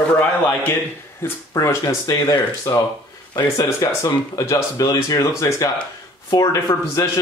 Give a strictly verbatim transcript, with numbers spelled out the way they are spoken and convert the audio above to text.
Wherever I like it, it's pretty much gonna stay there. So like I said, it's got some adjustabilities here. It looks like it's got four different positions.